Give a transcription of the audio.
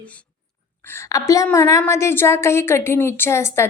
आपल्या मनामध्ये ज्या काही कठीण इच्छा असतात.